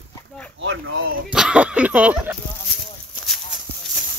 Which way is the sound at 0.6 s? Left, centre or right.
Right.